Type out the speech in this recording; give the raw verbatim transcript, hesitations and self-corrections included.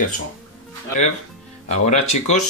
Queso. A ver, ahora chicos.